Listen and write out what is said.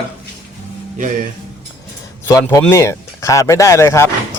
Yeah. ส่วนผมนี่ขาดไม่ได้เลยครับ